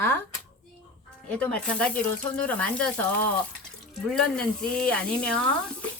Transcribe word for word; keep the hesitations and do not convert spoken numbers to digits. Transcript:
얘도 마찬가지로 손으로 만져서 물렀는지 아니면